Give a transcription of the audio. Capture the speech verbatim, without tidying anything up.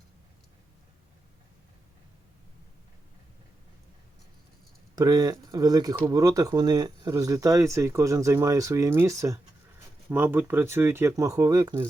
При великих оборотах вони розлітаються і кожен займає своє місце. Мабуть, працюють як маховик, не